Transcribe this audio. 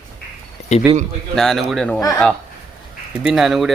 ഇബിയും ഞാനും കൂടിയാണ് പോകുന്നത്. ഇബിയും ഞാനും കൂടി.